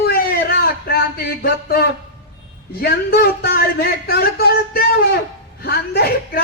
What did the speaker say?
ಕ್ರಾಂತಿ ಗೊತ್ತು ಎಂದು ತಾಳ್ಮೆ ಕಳ್ಕೊಳ್ತೇವೋ ಅಂದೇ.